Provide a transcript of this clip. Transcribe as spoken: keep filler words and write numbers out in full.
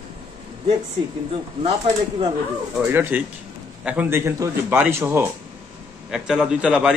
দেখছি, কিন্তু না পাইলে কিভাবে দিব? ও, এটা ঠিক। এখন দেখেন তো যে বাড়ি সহ একতলা দুইতলা বাড়ি।